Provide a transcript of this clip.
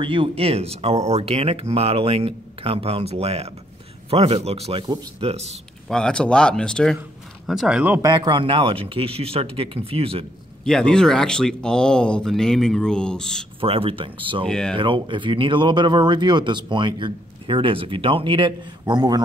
You is our organic modeling compounds lab. In front of it looks like, whoops, this. Wow, that's a lot, mister. That's all right, a little background knowledge in case you start to get confused. Yeah, these are actually all the naming rules. For everything. So if you need a little bit of a review at this point, here it is. If you don't need it, we're moving.